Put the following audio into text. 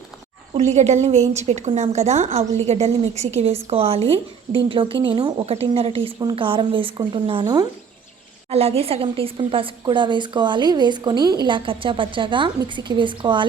ఉల్లిగడ్డల్ని వేయించి పెట్టుకున్నాం కదా, ఆ ఉల్లిగడ్డల్ని మిక్సీకి వేసుకోవాలి. దీంట్లోకి నేను 1.5 టీ స్పూన్ కారం వేసుకుంటున్నాను. అలాగే సగం టీ స్పూన్ పసుపు కూడా వేసుకోవాలి. వేసుకొని ఇలా కచ్చా పచ్చాగా మిక్సీకి వేసుకోవాలి.